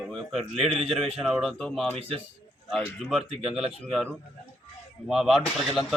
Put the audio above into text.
ఒక lady reservation అవడంతో మా మిస్సెస్ జుంబర్తి గంగలక్ష్మి గారు మా వార్డు ప్రజలంతా.